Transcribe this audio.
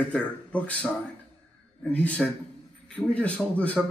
Get their book signed. And he said, can we just hold this up?